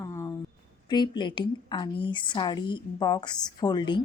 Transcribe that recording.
Pre plating आणि sari box folding.